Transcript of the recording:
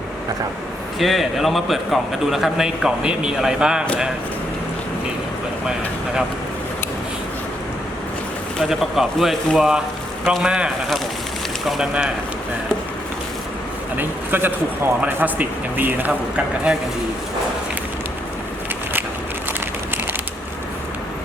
นะครับโอเค เดี๋ยวเรามาเปิดกล่องกันดูนะครับ ในกล่องนี้มีอะไรบ้างนะฮะ โอเคเปิดออกมานะครับ ก็จะประกอบด้วยตัวกล้องหน้านะครับผมเป็นกล้องด้านหน้านะฮะ อันนี้ก็จะถูกห่อมาในพลาสติกอย่างดีนะครับผมกันกระแทกอย่างดี นะครับ